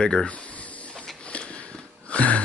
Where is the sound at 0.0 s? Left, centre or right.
Centre.